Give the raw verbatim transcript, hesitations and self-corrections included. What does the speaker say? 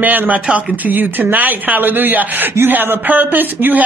Am I talking to you tonight? Hallelujah. You have a purpose. You have